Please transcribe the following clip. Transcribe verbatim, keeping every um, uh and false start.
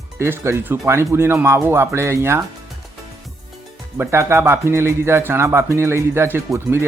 Test કરીશું. પાણીપુરીનો માવો આપણે અહીંયા બટાકા બાફીને લઈ લીધા, ચણા બાફીને લઈ લીધા છે, કોથમીર.